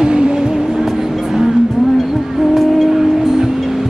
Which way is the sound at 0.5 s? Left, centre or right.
Centre.